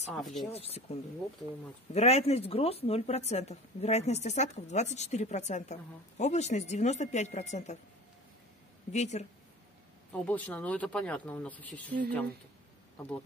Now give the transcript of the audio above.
А, блядь, в секунду. Ёб твою мать. Вероятность гроз 0%. Вероятность осадков 24%. Ага. Облачность 95%. Ветер. Облачно, ну это понятно, у нас вообще все затянуто. Облака.